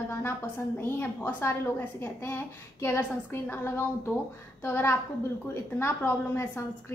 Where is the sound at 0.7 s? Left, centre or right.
Left.